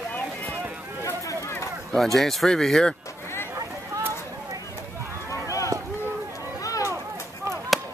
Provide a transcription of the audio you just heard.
Come on, James Freebie here.